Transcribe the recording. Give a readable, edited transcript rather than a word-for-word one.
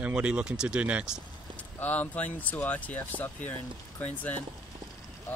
And what are you looking to do next? I'm playing two ITFs up here in Queensland.